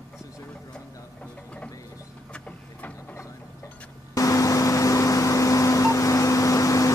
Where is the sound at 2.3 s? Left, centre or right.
Centre.